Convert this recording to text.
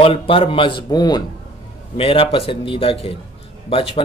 पर मज़मून मेरा पसंदीदा खेल। बचपन।